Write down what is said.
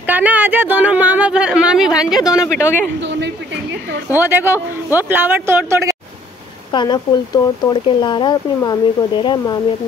कान्हा आजा, दोनों मामा मामी भांजे दोनों पिटोगे, दोनों ही पिटेंगे। वो देखो वो फ्लावर तोड़ तोड़ के, कान्हा फूल तोड़ तोड़ के ला रहा है, अपनी मामी को दे रहा है। मामी अपने।